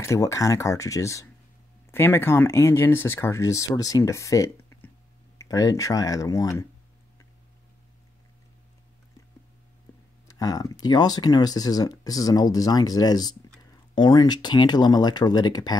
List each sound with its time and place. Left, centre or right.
0.0 s speech: centre
5.5 s speech: centre
10.2 s speech: centre